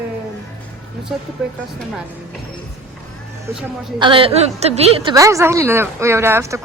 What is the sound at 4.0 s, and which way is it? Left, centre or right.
A woman's voice, centre.